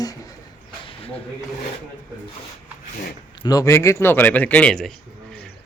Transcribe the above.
નો ભેગી જ ન કરાય, પછી કણે જાય.